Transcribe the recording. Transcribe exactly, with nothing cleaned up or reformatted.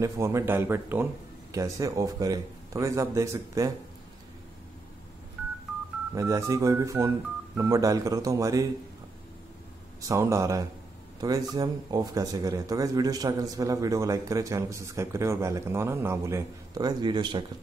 अपने फ़ोन में dial pad tone कैसे ऑफ करें। तो गाइस आप देख सकते हैं, मैं जैसे ही कोई भी phone number dial कर रहा हूँ तो हमारी साउंड आ रहा है। तो गाइस इसे हम ऑफ कैसे करें। तो guys video start करने से पहले आप वीडियो को लाइक करें, चैनल को सब्सक्राइब करें और बेल आइकन दबाना ना भूलें। तो guys video start करते हैं।